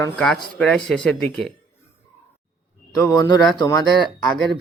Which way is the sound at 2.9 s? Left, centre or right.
Centre.